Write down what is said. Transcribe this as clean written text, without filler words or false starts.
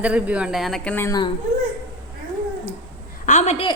Review ഉണ്ട് എനക്കെന്നാ ആ മറ്റേ.